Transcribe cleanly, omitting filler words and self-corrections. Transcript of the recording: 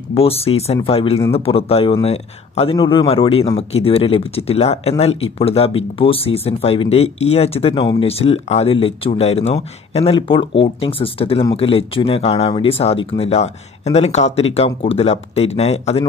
Boss season 5-ൽ നിന്ന് പുറത്തായോ എന്ന്. അതിനുള്ളൊരു മറുപടി നമുക്ക് ഇതുവരെ ലഭിച്ചിട്ടില്ല. എന്നാൽ ഇപ്പോൾ ഇതാ big boss season 5-ന്റെ ഈ ആഴ്ചത്തെ നോമിനേഷനിൽ ആദ്യം ലച്ചു ഉണ്ടായിരുന്നു. എന്നാൽ ഇപ്പോൾ വോട്ടിംഗ് സിസ്റ്റത്തിൽ നമുക്ക് ലച്ചുവിനെ കാണാൻ വേണ്ടി സാധിക്കുന്നില്ല. എന്തായാലും കാത്തിരിക്കാം കൂടുതൽ അപ്ഡേറ്റിനായി. അതിന്.